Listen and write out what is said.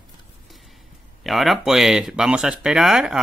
Y ahora pues vamos a esperar a